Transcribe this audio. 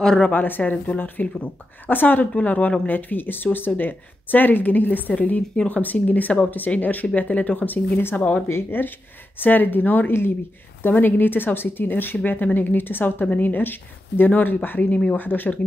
قرب على سعر الدولار في البنوك. أسعار الدولار والعملات في السوق السوداء: سعر الجنيه الاسترليني 52 جنيه 97 قرش، البيع 53 جنيه 47 قرش. سعر الدينار الليبي 8 جنيه 69 قرش، البيع 8 جنيه 89 قرش. دينار البحريني 111 جنيه.